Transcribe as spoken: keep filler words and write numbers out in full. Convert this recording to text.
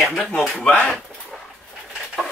Remettre mon couvert.